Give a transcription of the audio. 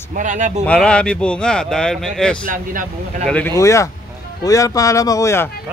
Marami bunga. Marami bunga dahil may S. Lang, di na bunga. Galing ni Kuya. Kuya, ano pangalan mo, Kuya?